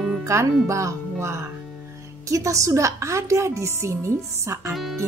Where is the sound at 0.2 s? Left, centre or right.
Right.